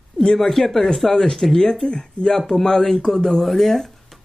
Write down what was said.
Німаки перестали стріляти, я помаленьку до гори.